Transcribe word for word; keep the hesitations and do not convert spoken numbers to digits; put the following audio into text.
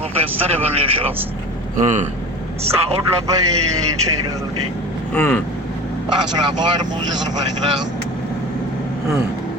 పెద్ద రెవల్యూషన్. ఉమ్, కావుట్ల అబ్బాయి చేయడం ఒకటి. ఉమ్, అసలు అమ్మవారి పూజ అసలు పనికిరాదు. ఉమ్.